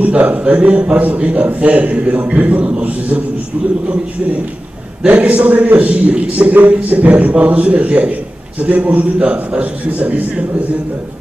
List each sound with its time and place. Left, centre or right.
0.0 s a man's voice: right
5.0 s a man's voice: right